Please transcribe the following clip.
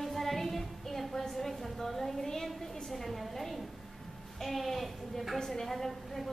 La harina y después se mezclan todos los ingredientes y se le añade la harina. Después se deja reposar.